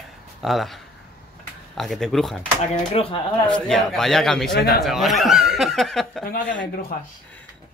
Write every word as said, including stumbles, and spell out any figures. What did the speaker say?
Hala. A que te crujan. A que me cruja. Hola, Hostia, vaya camiseta, chaval. Vengo a que me crujas.